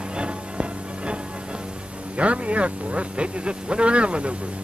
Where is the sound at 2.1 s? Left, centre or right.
Right.